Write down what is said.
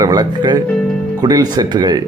விளக்குகள், குடில் செட்டுகள்.